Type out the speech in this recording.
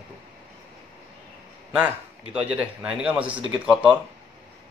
Nah, gitu aja deh. Nah, ini kan masih sedikit kotor.